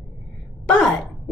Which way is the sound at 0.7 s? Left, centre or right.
Centre.